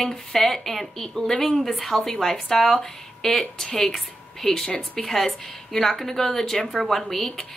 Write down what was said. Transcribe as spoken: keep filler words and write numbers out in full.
Fit and eat, living this healthy lifestyle, it takes patience because you're not gonna go to the gym for one week.